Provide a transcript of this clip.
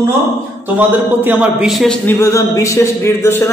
তোমাদের প্রতি আমার বিশেষ নিবেদন, বিশেষ নির্দেশনা।